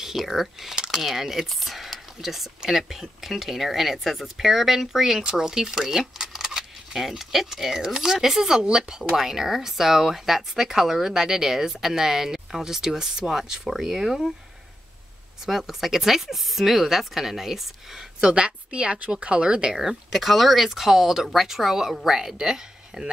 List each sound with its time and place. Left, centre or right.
0.0 s a woman's voice: centre
15.4 s speech: centre
18.2 s a woman's voice: right
19.7 s speech: centre